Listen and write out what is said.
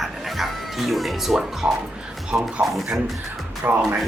นะครับ ที่อยู่ในส่วนของห้องของท่านรองนาย